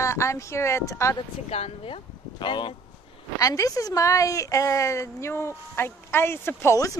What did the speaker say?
I'm here at Ada Ciganlija. Hello. And this is my new, I suppose,